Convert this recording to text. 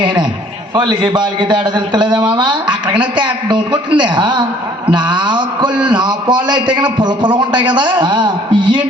కోళ్ళకి బాలికి తేడా తెలుస్తలేదా మామ? అక్కడికైనా తేడా డౌట్ కొట్టిందే. నా కొళ్ళు నా పాలు అయితే కనుక పుల్ల పుల్ల ఉంటాయి కదా. ఇయ్యేంటి?